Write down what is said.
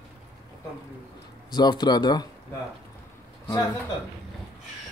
Потом привезу. Завтра, да? Да. Сейчас это.